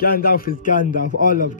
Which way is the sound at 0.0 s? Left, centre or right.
Left.